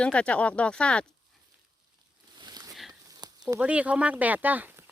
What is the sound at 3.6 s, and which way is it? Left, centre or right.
Speech, right.